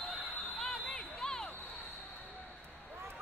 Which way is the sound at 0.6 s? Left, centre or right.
Centre.